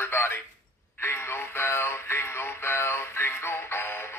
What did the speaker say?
Everybody. Jingle bell, jingle bell, jingle all.